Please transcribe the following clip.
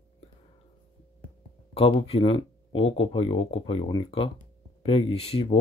가부피는 5 곱하기 5 곱하기 5니까 125.